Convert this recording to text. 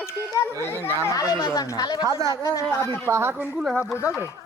হাজার আমি পাহা কোনগুলো হ্যাঁ বোঝা যায়।